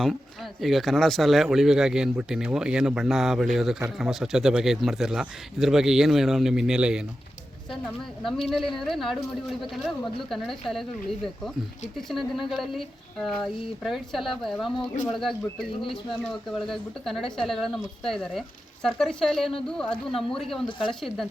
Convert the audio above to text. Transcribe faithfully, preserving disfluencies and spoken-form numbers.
ಈಗ ಕನ್ನಡ ಶಾಲೆ ಉಳಿವಿಗಾಗಿ ಏನ್ಬಿಟ್ಟು ನೀವು ಏನು ಬಣ್ಣ ಬಳಿಯೋದು ಕಾರ್ಯಕ್ರಮ, ಸ್ವಚ್ಛತೆ ಬಗ್ಗೆ ಇದು ಮಾಡ್ತಿರಲ್ಲ, ಇದ್ರ ಬಗ್ಗೆ ಏನು ಮೇಡಮ್ ನಿಮ್ಮ ಹಿನ್ನೆಲೆ ಏನು? ಸರ್, ನಮ್ಮ ನಮ್ಮ ಹಿನ್ನೆಲೆ ಏನಂದ್ರೆ, ನಾಡು ನುಡಿ ಉಳಿಬೇಕಂದ್ರೆ ಮೊದಲು ಕನ್ನಡ ಶಾಲೆಗಳು ಉಳಿಬೇಕು. ಇತ್ತೀಚಿನ ದಿನಗಳಲ್ಲಿ ಆ, ಈ ಪ್ರೈವೇಟ್ ಶಾಲಾ ವ್ಯಾಮೋಹಕ್ಕೆ ಒಳಗಾಗ್ಬಿಟ್ಟು, ಇಂಗ್ಲೀಷ್ ವ್ಯಾಮೋಹಕ್ಕೆ ಒಳಗಾಗ್ಬಿಟ್ಟು ಕನ್ನಡ ಶಾಲೆಗಳನ್ನು ಮುಚ್ತಾ ಇದ್ದಾರೆ. ಸರ್ಕಾರಿ ಶಾಲೆ ಅನ್ನೋದು ಅದು ನಮ್ಮೂರಿಗೆ ಒಂದು ಕಳಶ ಇದ್ದಂತೆ.